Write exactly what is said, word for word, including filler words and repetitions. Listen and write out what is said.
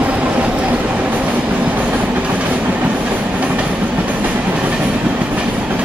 (no speech)